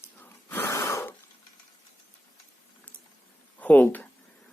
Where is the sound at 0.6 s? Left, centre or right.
Left.